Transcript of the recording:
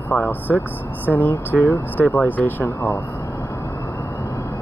File 6, Cine 2, stabilization off.